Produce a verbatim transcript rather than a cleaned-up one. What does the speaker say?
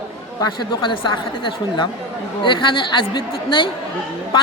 পাশের দোকানে চা খাতে যা শুনলাম এখানে আজ বিদ্যুৎ নেই।